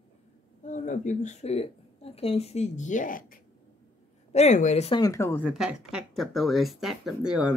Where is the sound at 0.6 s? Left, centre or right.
Left.